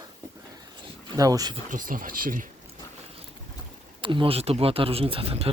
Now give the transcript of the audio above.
Dało się wyprostować, czyli może to była ta różnica temperatury.